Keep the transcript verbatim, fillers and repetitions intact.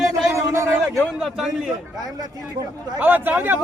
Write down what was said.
काही घेऊन नका, घेऊन जा, चांगली आहे. अहो, जाऊ द्या.